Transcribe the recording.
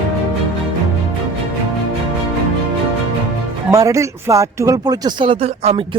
മരടിൽ ഫ്ളാറ്റുകൾ പൊളിച്ച സ്ഥലത്ത് അമിക്കസ്.